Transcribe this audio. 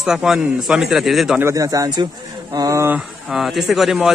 व्यवस्थापन समितिलाई धेरै धेरै धन्यवाद दिन चाहन्छु। त्यसै गरी म।